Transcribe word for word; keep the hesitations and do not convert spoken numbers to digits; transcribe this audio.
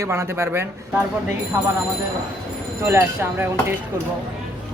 বানাতে পারবেন। তারপর দেখি খাবার আমাদের চলে আসছে, আমরা এখন টেস্ট করব।